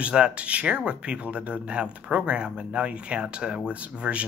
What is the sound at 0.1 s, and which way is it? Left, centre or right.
Speech, right.